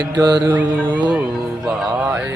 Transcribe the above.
Waheguru.